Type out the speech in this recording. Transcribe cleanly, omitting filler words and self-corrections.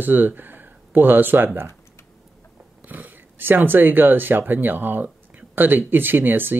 是不合算的。像这一个小朋友哈，2017年11。